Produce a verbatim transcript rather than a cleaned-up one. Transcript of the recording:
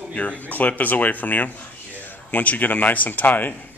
Your clip is away from you. Once you get them nice and tight,